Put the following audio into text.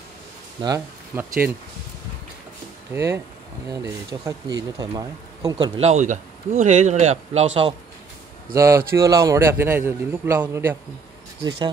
Đấy, mặt trên. Thế để cho khách nhìn nó thoải mái, không cần phải lau gì cả, cứ thế cho nó đẹp, lau sau. Giờ chưa lau mà nó đẹp thế này rồi đến lúc lau nó đẹp. Dịch sang.